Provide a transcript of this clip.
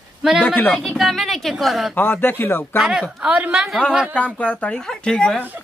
देख माने हमर लो। लड़की कामे नहीं के करत। हाँ, देख लो काम कर। अरे और मान हाँ, काम कर तारी, ठीक बा।